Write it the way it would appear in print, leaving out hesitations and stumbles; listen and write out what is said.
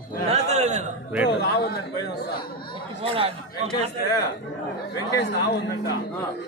Rate. Venkatesh ఉందంట.